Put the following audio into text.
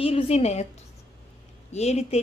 Filhos e netos. E ele